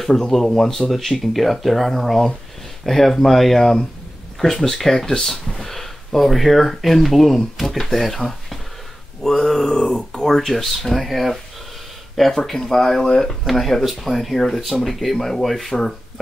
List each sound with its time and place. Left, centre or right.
0.3 s speech: centre
9.2 s speech: centre
9.8 s speech: left
10.2 s speech: centre
13.0 s speech: centre
13.5 s speech: centre
15.1 s speech: centre